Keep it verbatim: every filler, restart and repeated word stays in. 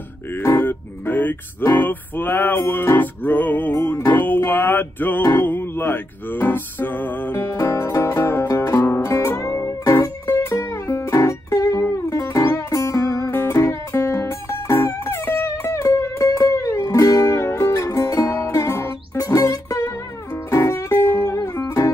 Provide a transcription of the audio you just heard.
It makes the flowers grow. No, I don't like the sun.